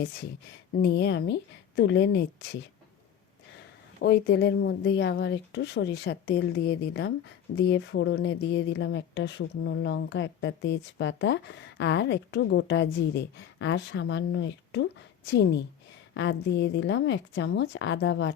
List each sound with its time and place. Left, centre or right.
0.8 s speech: left
4.0 s speech: left